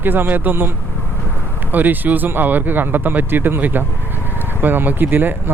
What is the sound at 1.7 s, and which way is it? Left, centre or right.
Speech, right.